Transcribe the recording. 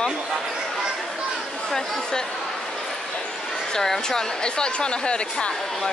This way, that's it. Sorry, I'm trying, it's like trying to herd a cat at the moment.